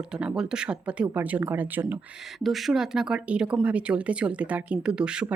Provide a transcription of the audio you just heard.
না, বলতো সৎপথে উপার্জন করার জন্য। দস্যু রত্নাকর এইরকমভাবে চলতে চলতে তার কিন্তু দস্যু।